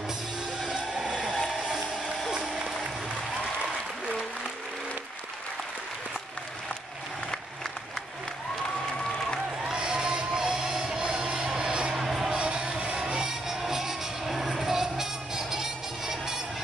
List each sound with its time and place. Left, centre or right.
9.6 s music: centre
11.0 s music: right
13.5 s music: centre